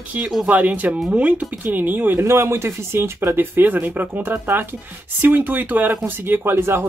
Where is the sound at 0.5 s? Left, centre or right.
Right.